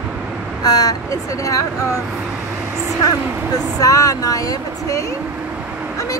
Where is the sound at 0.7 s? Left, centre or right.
Left.